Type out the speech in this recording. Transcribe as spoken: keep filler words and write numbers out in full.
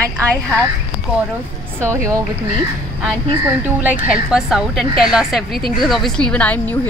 And I have Gaurav sir here with me, and he's going to like help us out and tell us everything, because obviously even I'm new here.